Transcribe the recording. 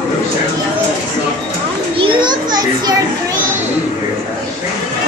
You look like you're green.